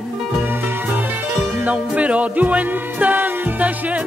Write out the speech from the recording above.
Não ver ódio em tanta gente.